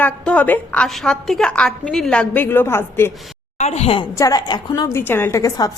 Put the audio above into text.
রাখতে হবে। আর 7 থেকে 8 মিনিট লাগবে এগুলো ভাজতে। আর হ্যাঁ, যারা এখনও অবধি চ্যানেলটাকে